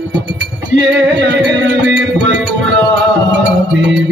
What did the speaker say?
ಏನಲ್ಲಿ ಬಕುಳಾ ದೇವಿ.